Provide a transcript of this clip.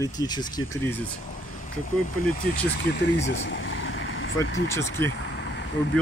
Политический кризис. Какой политический кризис? Фактически убил.